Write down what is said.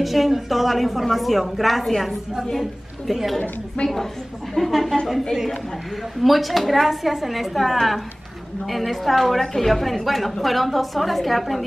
Escuchen toda la información. Gracias. Muchas gracias en esta hora que yo aprendí, bueno, fueron 2 horas que aprendí.